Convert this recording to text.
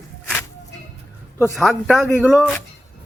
তো শাক টাক এগুলো।